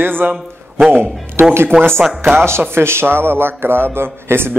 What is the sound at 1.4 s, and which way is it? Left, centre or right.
A man's voice, right.